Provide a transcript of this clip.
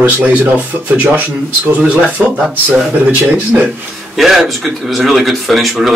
Lays it off for Josh and scores with his left foot. That's a bit of a change, isn't it? Yeah, it was good. It was a really good finish. We're really